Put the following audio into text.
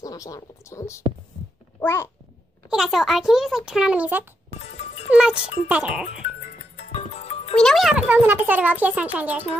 You know, she never gets to change. What? Hey guys, so can you just like turn on the music? Much better. We know we haven't filmed an episode of LPS Sunshine Dears in a